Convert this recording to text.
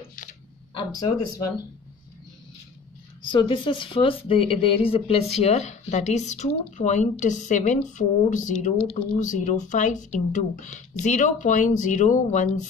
Observe this one. So this is first, there is a plus here, that is 2.740205 into 0.016.